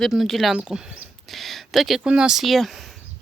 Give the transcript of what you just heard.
Ділянку. Так як у нас є.